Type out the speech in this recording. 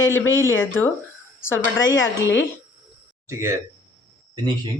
ಇಲ್ಲಿ ಬೇಯಲಿ, ಅದು ಸ್ವಲ್ಪ ಡ್ರೈ ಆಗಲಿ. ಫಿನಿಶಿಂಗ್.